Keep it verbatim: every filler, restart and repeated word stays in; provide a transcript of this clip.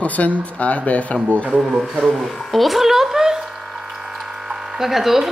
Procent aardbei framboos. Gaat overlopen, gaat overlopen. Overlopen? Wat gaat over?